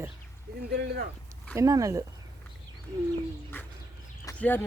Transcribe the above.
இது இந்த நெல் தான். என்ன நெல்? சேர்.